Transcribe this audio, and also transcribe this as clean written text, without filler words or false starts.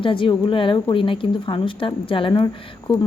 টাজি ওগুলো অ্যালাউ করি না, কিন্তু ফানুসটা জ্বালানোর খুব।